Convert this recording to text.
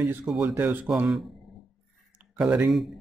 जिसको बोलते हैं उसको हम कलरिंग।